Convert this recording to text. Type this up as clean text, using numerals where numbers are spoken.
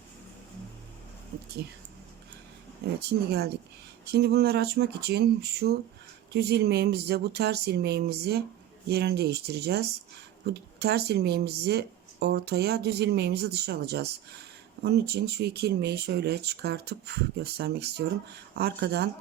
2. Evet, şimdi geldik. Şimdi bunları açmak için şu düz ilmeğimizle bu ters ilmeğimizi yerini değiştireceğiz. Bu ters ilmeğimizi ortaya, düz ilmeğimizi dışa alacağız. Onun için şu iki ilmeği şöyle çıkartıp göstermek istiyorum. Arkadan.